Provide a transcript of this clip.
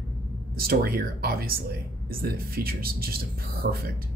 The story here, obviously, is that it features just a perfect